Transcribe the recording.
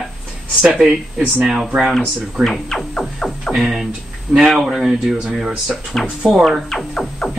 Step 8 is now brown instead of green. And now what I'm going to do is I'm going to go to step 24.